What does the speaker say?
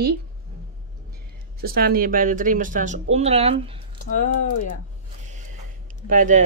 Ze staan hier bij de Dreamer staan ze onderaan. Oh ja. Bij de